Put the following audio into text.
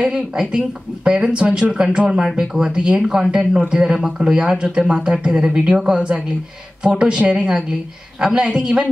I think parents ಒಂಚೂರು control ಮಾಡಬೇಕು. ಅದು ಏನು ಕಾಂಟೆಂಟ್ ನೋಡ್ತಿದ್ದಾರೆ ಮಕ್ಕಳು, ಯಾರ ಜೊತೆ ಮಾತಾಡ್ತಿದ್ದಾರೆ, ವಿಡಿಯೋ ಕಾಲ್ಸ್ ಆಗಲಿ, ಫೋಟೋ ಶೇರಿಂಗ್ ಆಗಲಿ. ಆಮೇಲೆ I think even.